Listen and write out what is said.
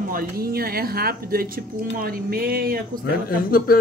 Molinha, é rápido, é tipo 1h30, a costela tá.